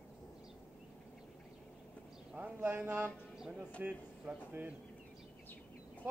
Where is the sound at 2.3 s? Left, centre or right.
Right.